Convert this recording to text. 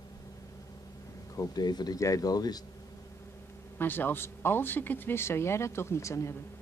Ik hoopte even dat jij het wel wist. Maar zelfs als ik het wist, zou jij daar toch niets aan hebben.